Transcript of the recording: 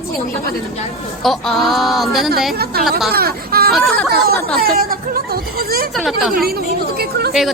아, 안 되는데. 큰일 났다. 아, 큰일 났다, 큰일 났다. 나 큰일 났다, 어떡하지? 큰일 났다. 리노 어떡해, 큰일 났어. 이거.